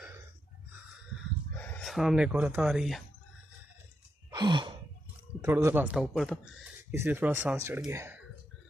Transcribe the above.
सामने एक औरत आ रही है। थोड़ा सा रास्ता ऊपर था इसलिए थोड़ा सांस चढ़ गया।